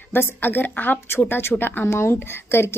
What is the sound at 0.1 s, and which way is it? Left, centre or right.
Speech, left.